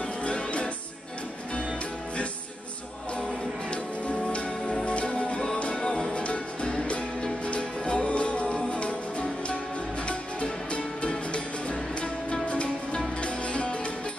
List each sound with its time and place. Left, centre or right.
0.2 s music: left
3.7 s music: left
12.4 s music: left